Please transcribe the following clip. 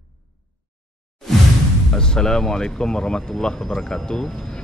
Assalamualaikum warahmatullahi wabarakatuh.